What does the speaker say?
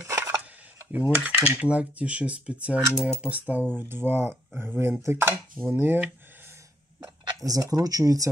І от в комплекті ще спеціально я поставив два гвинтики. Вони закручуються.